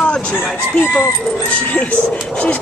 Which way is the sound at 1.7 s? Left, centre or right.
Left.